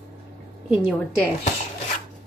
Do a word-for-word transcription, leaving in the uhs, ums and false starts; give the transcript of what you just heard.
in your dish.